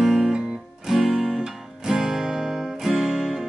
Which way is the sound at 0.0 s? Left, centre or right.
Centre.